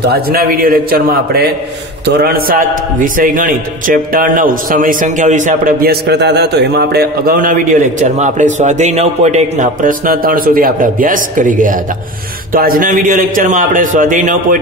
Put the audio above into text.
તો આજના વિડીયો લેક્ચરમાં આપણે ધોરણ 7 વિષય ગણિત ચેપ્ટર 9 સમય સંખ્યા વિશે આપણે અભ્યાસ કરતા હતા. તો એમાં આપણે અગાઉના વિડીયો લેક્ચરમાં આપણે સ્વાધ્યાય 9.1ના પ્રશ્ન 3 સુધી આપણે અભ્યાસ કરી ગયા હતા. તો આજના વિડીયો લેક્ચરમાં આપણે સ્વાધ્યાય 9.